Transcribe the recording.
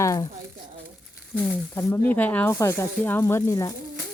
ใครจะเอา คันบ่มีไผเอาข่อยก็สิเอาหมดนี่แหละ